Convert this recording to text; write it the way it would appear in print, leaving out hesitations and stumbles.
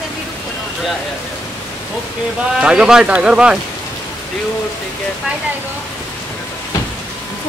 Then we do photo. Yeah. Okay, bye. Tiger bye, Tiger bye. See you, take care. Bye, Tiger.